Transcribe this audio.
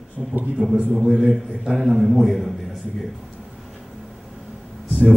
Son poquitos, por eso los voy a leer. Están en la memoria también, así que... Se